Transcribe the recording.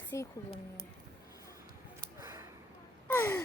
Kullanıyor.